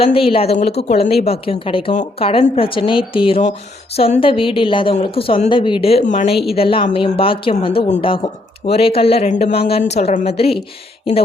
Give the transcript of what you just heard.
குழந்தை இல்லாதவங்களுக்கு குழந்தை பாக்கியம் கிடைக்கும். கடன் பிரச்சனை தீரும். சொந்த வீடு இல்லாதவங்களுக்கு சொந்த வீடு, மனை இதெல்லாம் அமையும். பாக்கியம் வந்து உண்டாகும். ஒரே கல்லில் ரெண்டு மாங்கான்னு சொல்கிற மாதிரி இந்த.